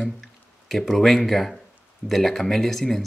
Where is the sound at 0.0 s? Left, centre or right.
Centre.